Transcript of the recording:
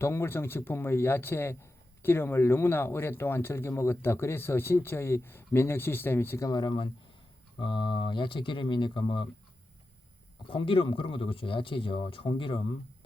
동물성 식품의 야채 기름을 너무나 오랫동안 즐겨 먹었다. 그래서 신체의 면역 시스템이 지금 말하면 야채 기름이니까 뭐 콩기름 그런 것도 그렇죠. 야채죠. 콩기름.